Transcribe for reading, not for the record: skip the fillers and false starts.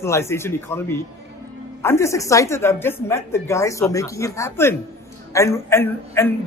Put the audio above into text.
Personalization economy. I'm just excited. I've just met the guys who are making it happen. And